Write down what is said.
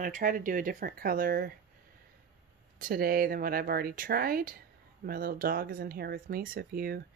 I'm going to try to do a different color today than what I've already tried. My little dog is in here with me, so if you